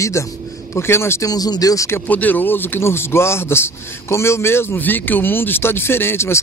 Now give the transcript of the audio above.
Porque nós temos um Deus que é poderoso, que nos guarda. Como eu mesmo vi que o mundo está diferente, mas